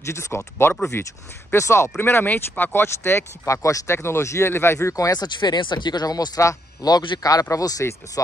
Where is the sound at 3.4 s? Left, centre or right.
Left.